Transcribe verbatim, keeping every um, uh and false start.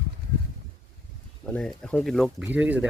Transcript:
মানে এখন কি লোক ভিড় হয়ে গেছে?